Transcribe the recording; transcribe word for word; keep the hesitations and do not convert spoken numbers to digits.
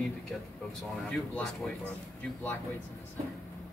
Need to get the books on after this Do black weights. twenty-five. Do black weights in the center.